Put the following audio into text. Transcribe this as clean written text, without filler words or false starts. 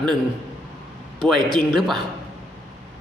หนึ่ง ป่วยจริงหรือเปล่า